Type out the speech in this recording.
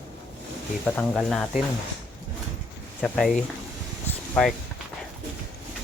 Ipatanggal natin. Tsaka spark.